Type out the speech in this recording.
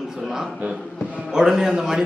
சொன்னான். உடனே அந்த மனிதன்.